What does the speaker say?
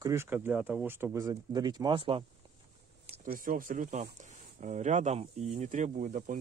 Крышка для того, чтобы долить масло. То есть все абсолютно рядом и не требует дополнительного.